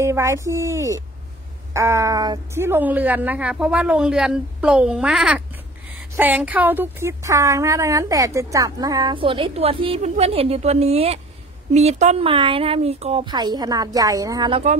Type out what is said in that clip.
ไว้ที่โรงเรือนนะคะ เพราะว่าโรงเรือนโปร่งมาก แสงเข้าทุกทิศทางนะคะดังนั้นแดดจะจับนะคะ ส่วนไอ้ตัวที่เพื่อนๆเห็นอยู่ตัวนี้ มีต้นไม้นะคะ มีกอไผ่ขนาดใหญ่นะคะ แล้วก็